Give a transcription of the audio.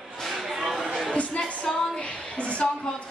This next song is a song called